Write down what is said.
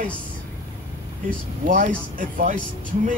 His wise advice to me.